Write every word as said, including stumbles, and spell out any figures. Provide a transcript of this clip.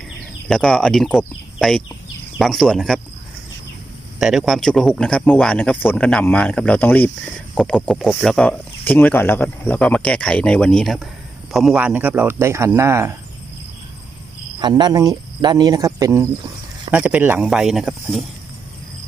แล้วก็เอาดินกบไป บางส่วนนะครับ แต่ด้วยความฉุกละหุกนะครับ เมื่อวานนะครับ ฝนก็หน่ำมานะครับ เราต้องรีบกบกบกบกบแล้วก็ทิ้งไว้ก่อนแล้วก็แล้วก็มาแก้ไขในวันนี้นะครับเพราะเมื่อวานนะครับ เราได้หันหน้า หันด้านทางนี้ด้านนี้นะครับ เป็น น่าจะเป็นหลังใบนะครับ อันนี้